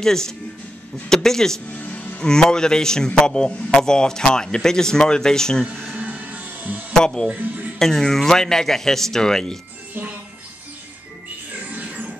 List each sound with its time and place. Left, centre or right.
0.0 s a man's voice: centre
1.7 s music: left
2.1 s a man's voice: centre
5.9 s music: right
6.9 s speech: centre
7.2 s speech: right
7.8 s a man's voice: centre
11.7 s music: right